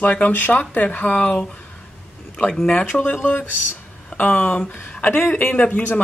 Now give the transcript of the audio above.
Like, I'm shocked at how like natural it looks. I did end up using my